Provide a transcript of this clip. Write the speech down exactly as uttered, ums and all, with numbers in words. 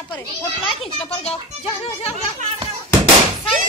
परे फोटो ला खींचना पर जाओ जाओ जाओ जाओ।